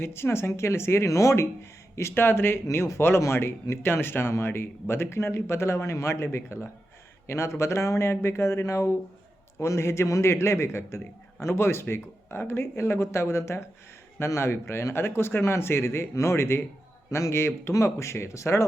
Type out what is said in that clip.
ಹೆಚ್ಚಿನ ಸಂಖ್ಯೆಯಲ್ಲಿ ಸೇರಿ ನೋಡಿ, ಇಷ್ಟ ಆದರೆ ನೀವು ಫಾಲೋ ಮಾಡಿ, ನಿತ್ಯಾನುಷ್ಠಾನ ಮಾಡಿ. ಬದುಕಿನಲ್ಲಿ ಬದಲಾವಣೆ ಮಾಡಲೇಬೇಕಲ್ಲ. ಏನಾದರೂ ಬದಲಾವಣೆ ಆಗಬೇಕಾದ್ರೆ ನಾವು ಒಂದು ಹೆಜ್ಜೆ ಮುಂದೆ ಇಡಲೇಬೇಕಾಗ್ತದೆ, ಅನುಭವಿಸಬೇಕು, ಆಗಲೇ ಎಲ್ಲ ಗೊತ್ತಾಗೋದಂತ ನನ್ನ ಅಭಿಪ್ರಾಯ. ಅದಕ್ಕೋಸ್ಕರ ನಾನು ಸೇರಿದೆ, ನೋಡಿದೆ, ನನಗೆ ತುಂಬ ಖುಷಿಯಾಯಿತು. ಸರಳ.